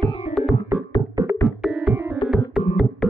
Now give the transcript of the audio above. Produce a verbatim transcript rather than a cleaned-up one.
(no speech)